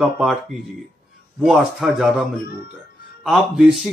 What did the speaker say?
का पाठ कीजिए, वो आस्था ज्यादा मजबूत है। आप देसी।